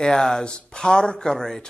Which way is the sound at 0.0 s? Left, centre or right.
Centre.